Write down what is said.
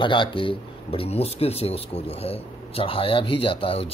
लगा के बड़ी मुश्किल से उसको जो है चढ़ाया भी जाता है।